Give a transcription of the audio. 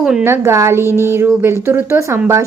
ఉన్న గాలి, నీరు, వెలుతురుతో.